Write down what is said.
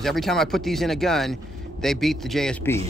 Every time I put these in a gun, they beat the JSBs.